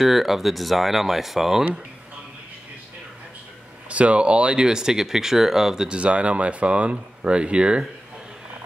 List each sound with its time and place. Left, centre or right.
0.0 s speech: centre
3.9 s speech: right; by 5.9 s centre
5.9 s speech: right